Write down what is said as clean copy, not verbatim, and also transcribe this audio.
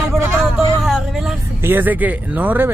Alborotado todos a rebelarse. Fíjese que no.